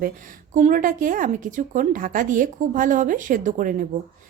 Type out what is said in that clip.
কুমড়োটাকে আমি কিছুক্ষণ ঢাকা দিয়ে খুব ভালোভাবে সেদ্ধ করে নেব।